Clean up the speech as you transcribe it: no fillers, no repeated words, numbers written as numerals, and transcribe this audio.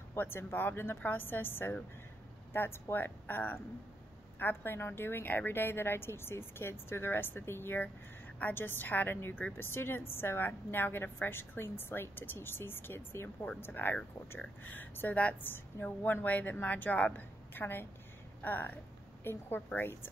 what's involved in the process. So that's what I plan on doing every day that I teach these kids through the rest of the year. I just had a new group of students, so I now get a fresh, clean slate to teach these kids the importance of agriculture. So that's, one way that my job kind of incorporates.